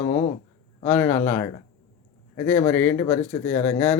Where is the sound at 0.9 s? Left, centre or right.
Centre.